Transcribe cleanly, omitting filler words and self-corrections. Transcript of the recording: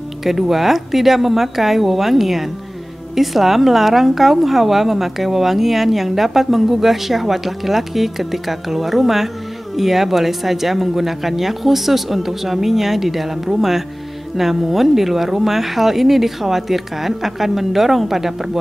Kedua, tidak memakai wewangian. Islam melarang kaum hawa memakai wewangian yang dapat menggugah syahwat laki-laki ketika keluar rumah. Ia boleh saja menggunakannya khusus untuk suaminya di dalam rumah. Namun, di luar rumah hal ini dikhawatirkan akan mendorong pada perbuatan.